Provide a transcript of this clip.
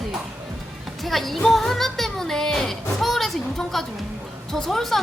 제가 이거 하나 때문에 서울에서 인천까지 오는 거예요. 저 서울.